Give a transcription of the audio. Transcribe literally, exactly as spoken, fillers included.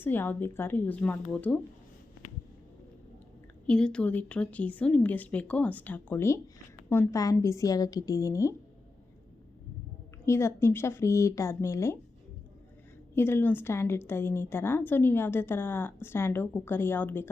ಯಾವ್ದು ಬೇಕಾದ್ರೂ ಯೂಸ್ ಮಾಡ್ಬೋದು. ಇದು ತುರಿದಿಟ್ಟಿರೋ ಚೀಸು, ನಿಮ್ಗೆ ಎಷ್ಟು ಬೇಕೋ ಅಷ್ಟು ಹಾಕ್ಕೊಳ್ಳಿ. ಒಂದು ಪ್ಯಾನ್ ಬಿಸಿ ಆಗಕ್ಕೆ ಇಟ್ಟಿದ್ದೀನಿ. ಇದು ಹತ್ತು ನಿಮಿಷ ಫ್ರೀ ಹೀಟ್ ಆದಮೇಲೆ ಇದರಲ್ಲಿ ಒಂದು ಸ್ಟ್ಯಾಂಡ್ ಇಡ್ತಾಯಿದ್ದೀನಿ ಈ ಥರ. ಸೊ ನೀವು ಯಾವುದೇ ಥರ ಸ್ಟ್ಯಾಂಡು, ಕುಕ್ಕರ್ ಯಾವ್ದು ಬೇಕಾದ್ರೂ.